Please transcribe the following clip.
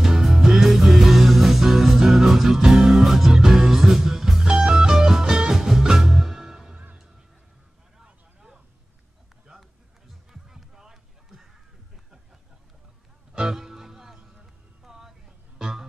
Yeah, yeah, little sister, don't you do what your big sister.